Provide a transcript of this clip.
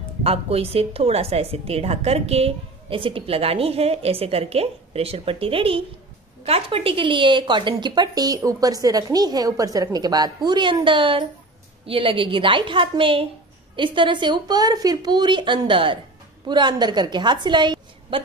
आपको इसे थोड़ा सा ऐसे टेढ़ा करके ऐसे टिप लगानी है, ऐसे करके प्रेशर पट्टी रेडी। कांच पट्टी के लिए कॉटन की पट्टी ऊपर से रखनी है, ऊपर से रखने के बाद पूरी अंदर, ये लगेगी राइट हाथ में, इस तरह से ऊपर फिर पूरी अंदर, पूरा अंदर करके हाथ सिलाई।